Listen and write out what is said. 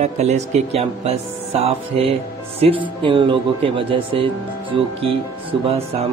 College के campus साफ है सिर्फ इन लोगों के वजह से, जो कि सुबह शाम।